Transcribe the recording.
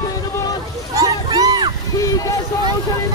He gets the.